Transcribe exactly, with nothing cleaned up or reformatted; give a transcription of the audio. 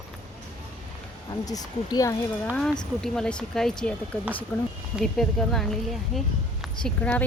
आमची स्कूटी आहे बघा. स्कूटी मला शिकायची आहे, आता कधी शिकणं. रिपेअर करून आणलेली आहे, शिकणार.